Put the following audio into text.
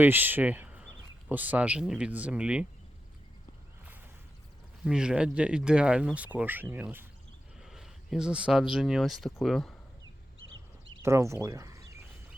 Вищі посаджені від землі. Міжряддя ідеально скошені ось. І засаджені ось такою травою.